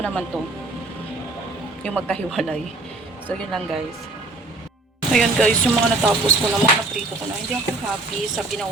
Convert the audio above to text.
Naman to. Yung magkahiwalay. So, yun lang, guys. Ayan guys, yung mga natapos ko na, mga naprito ko na, hindi ako happy sa ginawa.